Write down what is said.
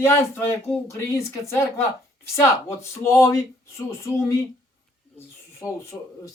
Християнства, яку українська церква вся, от слові, сумі,